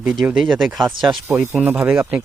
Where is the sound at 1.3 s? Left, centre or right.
Right.